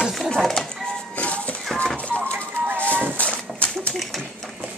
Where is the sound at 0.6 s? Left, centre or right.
Centre.